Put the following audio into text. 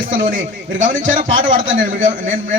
మీరు గమనించారా? పాట పాడతాను నేను.